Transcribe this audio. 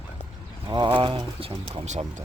아, 참 감사합니다.